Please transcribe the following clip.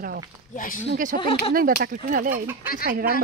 Rao. Yes. Nung khe shopping, nung ba chakri kri na le, sai ni rang.